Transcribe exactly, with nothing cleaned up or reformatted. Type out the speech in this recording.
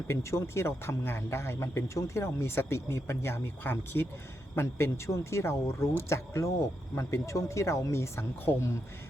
เป็นช่วงที่เราทำงานได้ มันเป็นช่วงที่เรามีสติมีปัญญามีความคิด มันเป็นช่วงที่เรารู้จักโลก มันเป็นช่วงที่เรามีสังคม